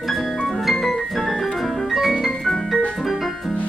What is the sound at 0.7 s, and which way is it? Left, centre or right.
Organ, centre.